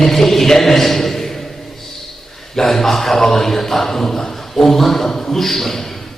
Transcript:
Cennete giremez diyor Peygamberimiz. Yani akrabalarıyla dargın olan, onlarla konuşmayan.